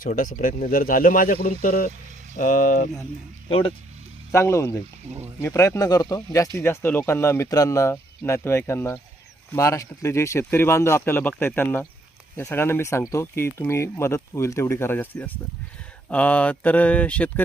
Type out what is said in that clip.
छोटासा प्रयत्न जर झालं माझ्याकडून तर एवढंच चांगलं होऊन जाईल. मी प्रयत्न करतो जास्तीत जास्त लोकांना, मित्रांना, नातेवाईकांना, महाराष्ट्रातले जे शेतकरी बांधव आपल्याला बघतायत त्यांना, या सगळ्यांना मी सांगतो की तुम्ही मदत होईल तेवढी करा जास्तीत जास्त. तर शेतकरी.